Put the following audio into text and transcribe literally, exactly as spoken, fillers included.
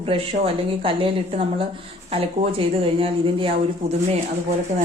ബ്രഷോ അല്ലെങ്കിൽ കല്ലേലിട്ട് നമ്മൾ അലക്കുകയോ ചെയ്ത് കഴിഞ്ഞാൽ ഇതിന്റെ ആ ഒരു പുതുമയും അതുപോലൊക്കെ.